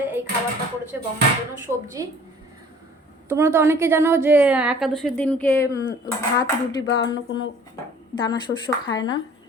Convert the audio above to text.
এই খাবারটা করেছে বঙ্গের জন্য সবজি। তোমরা তো অনেকে জানো যে একাদশীর দিনকে ভাত, রুটি বা অন্য কোনো দানা শস্য খায় না।